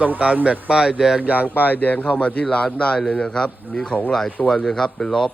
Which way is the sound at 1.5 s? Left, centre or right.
Left.